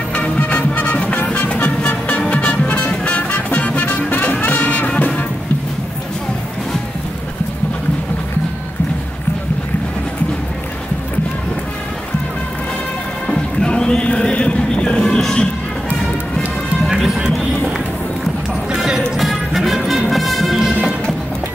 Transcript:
L'harmonie de la Ligue républicaine de Vichy. Elle est suivie par Caquette de la Ligue de Vichy.